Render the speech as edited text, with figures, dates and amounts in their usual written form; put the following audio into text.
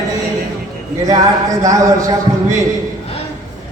गेल्या 8 ते 10 वर्षापूर्वी.